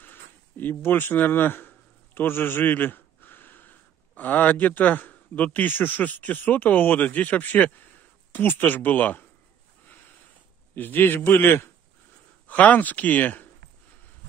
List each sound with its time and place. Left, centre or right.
0.0 s speech: left
10.7 s a man's voice: left